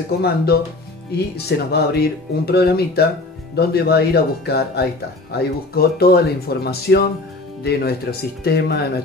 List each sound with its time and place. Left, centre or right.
1.1 s speech: left